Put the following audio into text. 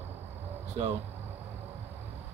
So.